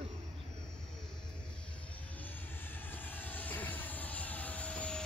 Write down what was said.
(no speech)